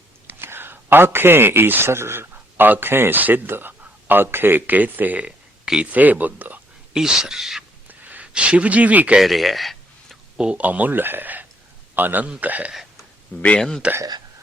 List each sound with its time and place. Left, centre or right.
0.3 s speech: right
6.9 s speech: centre
7.9 s gasp: right
8.3 s speech: right
9.2 s a sound: centre
10.3 s speech: centre
10.6 s a man's voice: right
13.6 s speech: centre